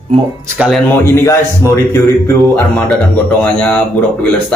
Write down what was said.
Sekalian mau ini guys, mau review-review armada dan gotongannya Buruk Dwi Lestari.